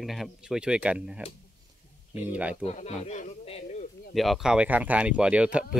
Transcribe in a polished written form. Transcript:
นะครับ ช่วยๆกันนะครับ มีหลายตัวมาก เดี๋ยวเอาข้าวไว้ข้างทางดีกว่าเดี๋ยว